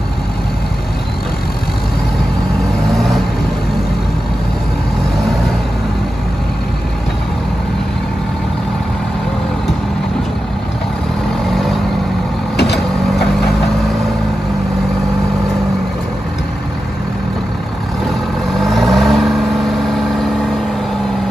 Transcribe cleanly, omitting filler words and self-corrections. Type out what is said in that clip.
(no speech)